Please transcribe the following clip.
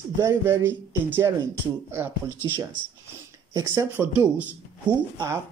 Very, very endearing to our politicians, except for those who are.